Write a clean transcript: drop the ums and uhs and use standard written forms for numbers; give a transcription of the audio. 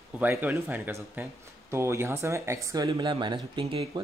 y का value find कर सकते हैं। तो यहाँ से हमें x का वैल्यू मिला है -15 के इक्वल।